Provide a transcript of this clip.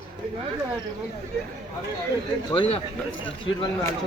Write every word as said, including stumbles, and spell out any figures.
Sweet one.